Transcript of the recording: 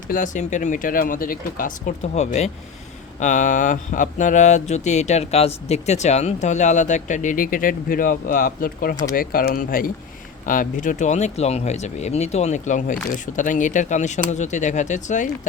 Plus ampere মিটারে আমাদের একটু কাজ করতে হবে। আপনারা যদি এটার কাজ দেখতে চান তাহলে আলাদা একটা dedicated video upload করা হবে, কারণ ভাই ভিডিওটি অনেক লং হয়ে যাবে, এমনিতেও অনেক লং হয়ে যাবে। সুতরাং এটার কানেকশনও যদি দেখাতে চাই।